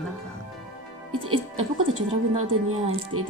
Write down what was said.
¿A poco de Chedraui no tenía este?